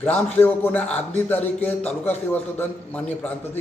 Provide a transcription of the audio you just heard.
ગ્રામ સેવકોને આજની તારીખે તાલુકા સેવા સદન માન્ય પ્રાંત.